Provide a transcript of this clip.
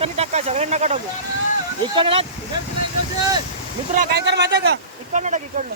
टाका, सगळ्यांना का टाकू? इकडनं टाक. मित्रा, काय कर माहिती आहे का? इकडनं टाक, इकडनं.